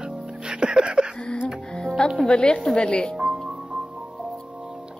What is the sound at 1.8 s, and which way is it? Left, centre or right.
Music, left.